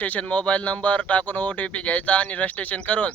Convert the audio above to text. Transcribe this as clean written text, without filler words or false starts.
Mobile number टाकून OTP घ्यायचा आणि रजिस्ट्रेशन करून.